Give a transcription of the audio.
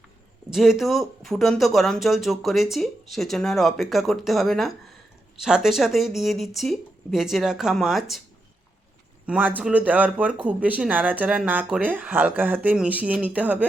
যেহেতু ফুটন্ত গরম জল যোগ করেছি সেজন্য আর অপেক্ষা করতে হবে না, সাথে সাথেই দিয়ে দিচ্ছি ভেজে রাখা মাছ। মাছগুলো দেওয়ার পর খুব বেশি নাড়াচাড়া না করে হালকা হাতে মিশিয়ে নিতে হবে।